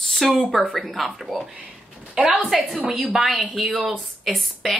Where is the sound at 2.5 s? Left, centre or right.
Centre.